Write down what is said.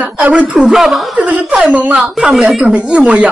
还会吐泡泡，真的是太萌了。他们俩长得一模一样。